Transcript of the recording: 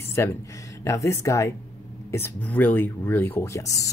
Now this guy is really, really cool. He has